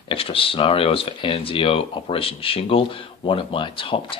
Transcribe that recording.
Extra scenarios for Anzio Operation Shingle, one of my top